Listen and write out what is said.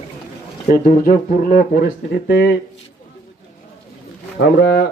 এই দুর্যোগপূর্ণ পরিস্থিতিতে আমরা।